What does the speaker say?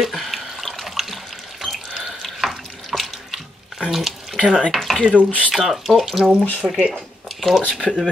And give it a good old stir. Oh, and I almost forgot to put the